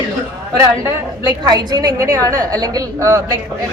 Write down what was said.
ഒരാളുടെ like hygiene എങ്ങനെയാണ്, അല്ലെങ്കിൽ ലൈക്ക്.